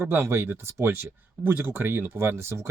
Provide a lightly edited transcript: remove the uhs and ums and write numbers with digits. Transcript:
Проблем виїдете з Польщі в будь-яку країну, повернетеся в Україну.